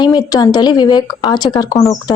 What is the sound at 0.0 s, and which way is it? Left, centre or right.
A woman's voice, centre.